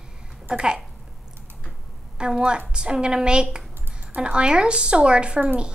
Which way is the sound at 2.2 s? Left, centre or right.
Centre.